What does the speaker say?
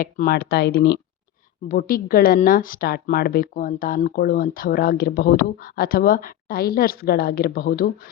ಮಾಡ್ತಾ ಇದ್ದೀನಿ. ಬೊಟಿಕ್ಗಳನ್ನು ಸ್ಟಾರ್ಟ್ ಮಾಡಬೇಕು ಅಂತ ಅಂದ್ಕೊಳ್ಳುವಂಥವರಾಗಿರಬಹುದು ಅಥವಾ ಟೈಲರ್ಸ್ಗಳಾಗಿರಬಹುದು.